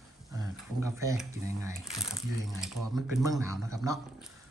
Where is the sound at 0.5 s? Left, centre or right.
Centre.